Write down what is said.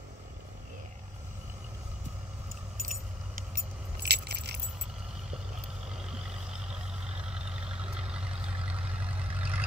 Yeah.